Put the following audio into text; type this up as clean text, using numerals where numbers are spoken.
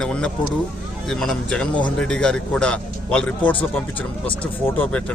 ఉన్నప్పుడు మనం జగన్మోహన్ రెడ్డి గారికి కూడా వాళ్ళ రిపోర్ట్స్లో పంపించడం, ఫస్ట్ ఫోటో పెట్టడం.